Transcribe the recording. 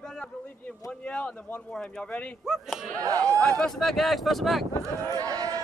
Better, I'm gonna leave you in one yell and then one war hymn. Y'all ready? Yeah. All right, press it back, guys. Press it back.